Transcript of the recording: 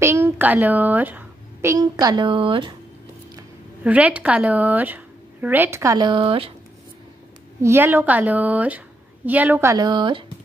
Pink color, pink color, red color, red color, yellow color, yellow color.